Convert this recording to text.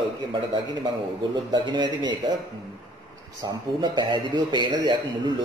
මට දකින්නේ, මම ඔයගොල්ලොත් දකින්න ඇති මේක සම්පූර්ණ පැහැදිලිව පේන දෙයක් මුළු.